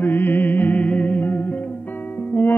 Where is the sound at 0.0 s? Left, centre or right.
Left.